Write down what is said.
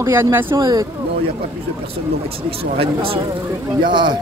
Réanimation. Non, il n'y a pas plus de personnes non vaccinées qui sont en réanimation. Il y a